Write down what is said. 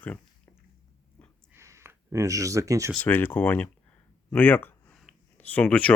Він же закінчив своє лікування. Ну як, сундучок?